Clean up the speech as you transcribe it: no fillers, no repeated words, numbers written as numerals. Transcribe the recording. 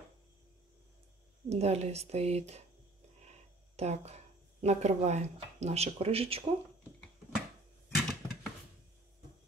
Далее стоит так, накрываем нашу крышечку.